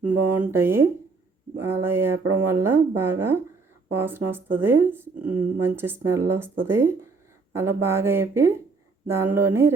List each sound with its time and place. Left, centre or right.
0.3 s speech: centre
2.1 s speech: right
2.5 s speech: centre